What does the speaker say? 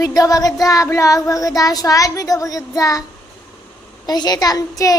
Video बघत जा, blog बघत जा, शॉर्ट व्हिडिओ बघत जा. तसेच आमचे.